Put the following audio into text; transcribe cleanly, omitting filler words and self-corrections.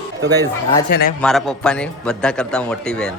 તો ગાઈઝ, આ છે ને મારા પપ્પાની બધા કરતા મોટી બેન.